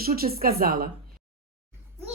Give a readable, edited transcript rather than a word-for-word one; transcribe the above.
Рішуче сказала.